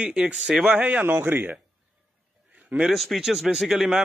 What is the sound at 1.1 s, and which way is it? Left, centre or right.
Speech, right.